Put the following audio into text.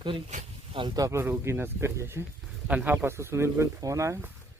કરી. હાલ તો આપણે રોગીને જ કરીએ છીએ. અને હા, પાછું સુનિલભાઈ ફોન આવ્યો.